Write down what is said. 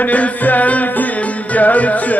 Benim sevgim gerçek.